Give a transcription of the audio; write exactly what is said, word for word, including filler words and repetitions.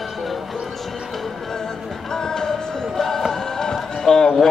Uh,